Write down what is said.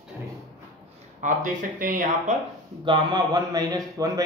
3। आप देख सकते हैं यहाँ पर gamma 1 minus 1।